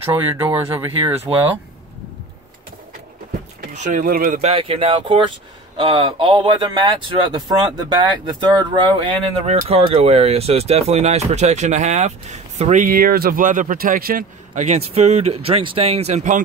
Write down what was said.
Control your doors over here as well. I can show you a little bit of the back here. Now, of course, all weather mats throughout the front, the back, the third row, and in the rear cargo area. So it's definitely nice protection to have. 3 years of leather protection against food, drink stains, and punctures.